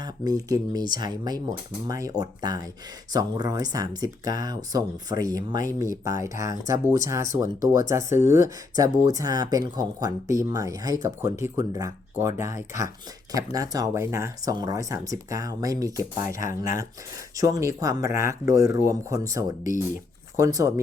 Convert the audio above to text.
มีกินมีใช้ไม่หมดไม่อดตาย 239 ส่งฟรีไม่มีปลายทาง จะบูชาส่วนตัวจะซื้อ จะบูชาเป็นของขวัญปีใหม่ให้กับคนที่คุณรักก็ได้ค่ะ แคปหน้าจอไว้นะ 239 ไม่มีเก็บปลายทางนะ ช่วงนี้ความรักโดยรวมคนโสดดี คนโสดมี